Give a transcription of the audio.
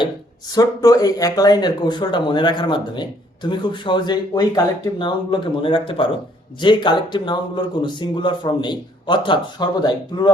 ছোট্ট এই এক লাইনের কৌশলটা মনে রাখার মাধ্যমে তুমি খুব সহজেই ওই কালেকটিভ নাউনগুলোকে মনে রাখতে পারো যেই কালেকটিভ নাউনগুলোর কোনো সিঙ্গুলার ফর্ম নেই, অর্থাৎ সর্বদাই প্লুরাল।